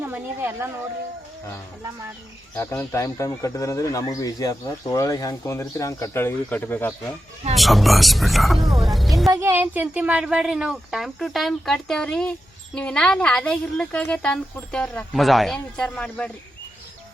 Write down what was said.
ನಮ್ಮ ಮನಿದ ಎಲ್ಲ ನೋಡ್ರಿ, ಎಲ್ಲ ಮಾಡ್ರಿ. ಯಾಕಂದ್ರೆ ಟೈಮ್ ಟೈಮ್ ಕಟ್ಟಿದ್ರೆ ಅಂದ್ರೆ ನಮಗೆ ಭೀ ಈಜಿ ಆಗ್ತದ. ತೋಳಳಿಗೆ ಹೆಂಗೆ ತೊಗೊಂಡಿರ್ತೀರಿ ಹಂಗೆ ಕಟ್ಟಳಿಗೆ ಭೀ ಕಟ್ಟಬೇಕಾಗ್ತದ. ನೀವು ರೊಕ್ಕಿನ ಬಗ್ಗೆ ಏನ್ ಚಿಂತೆ ಮಾಡಬೇಡ್ರಿ, ನಾವು time to time ಕಟ್ತೇವ್ರಿ. ನೀವು ಇನ್ನ ಅಲ್ಲಿ ಹಾದ್ಯಾಗ ಇರ್ಲಿಕ್ಕಾಗೆ ತಂದು ಕೊಡ್ತೇವ್ರಿ ರೊಕ್ಕ. ಏನ್ ವಿಚಾರ ಮಾಡಬೇಡ್ರಿ.